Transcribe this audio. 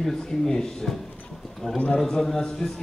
Ludzkim mieście. Nowonarodzony nas wszystkich.